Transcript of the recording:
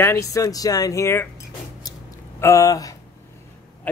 Johnny Sunshine here. I